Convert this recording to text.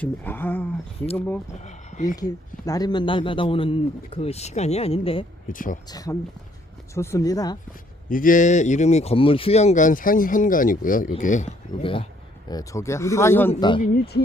아, 이거 뭐 이렇게 날이면 날마다 오는 그 시간이 아닌데 그렇죠. 참 좋습니다. 이게 이름이 건물 휴양관 상현관이고요. 요게 예, 저게 우리가 하현딸. 여기 1층.